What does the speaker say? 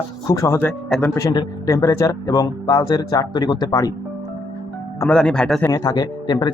খুব সহজে একজন পেশেন্টের টেম্পারেচার এবং পালসের চার্ট তৈরি করতে পারি। আমরা জানি ভাইটাল সাইনে থাকে টেম্পারেচার।